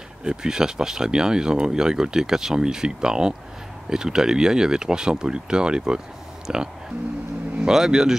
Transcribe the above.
Et puis ça se passe très bien, ils récoltaient 400 000 figues par an, et tout allait bien, il y avait 300 producteurs à l'époque. Voilà, eh bien.